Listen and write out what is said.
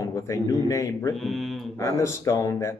with a new name written on the stone that